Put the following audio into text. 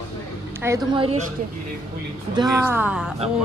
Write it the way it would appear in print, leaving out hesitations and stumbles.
А я думаю, орешки. Да.